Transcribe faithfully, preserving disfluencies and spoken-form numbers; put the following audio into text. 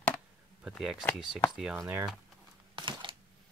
Put the X T sixty on there.